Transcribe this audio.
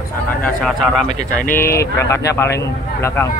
Suasananya sangat-sangat ramai guys ya. Ini berangkatnya paling belakang.